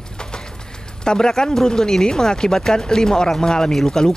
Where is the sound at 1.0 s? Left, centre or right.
Centre.